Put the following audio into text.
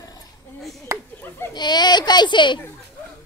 এই পাইছে।